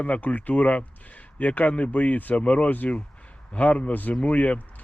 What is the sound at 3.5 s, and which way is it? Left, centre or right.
A man's voice, left.